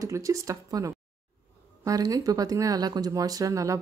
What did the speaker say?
வச்சு ஸ்டஃப் பண்ண பாருங்கள். இப்போ பார்த்தீங்கன்னா நல்லா கொஞ்சம் மாய்ஸ்சராக நல்லா.